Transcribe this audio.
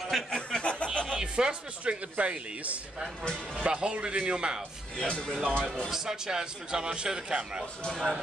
You first must drink the Baileys, but hold it in your mouth. Such as, for example, I'll show the camera.